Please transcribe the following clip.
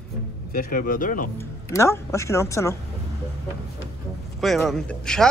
Fecha o carburador ou não? Não, acho que não, precisa não. Foi, não, chave?